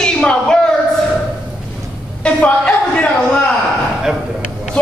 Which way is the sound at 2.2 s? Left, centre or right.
Centre.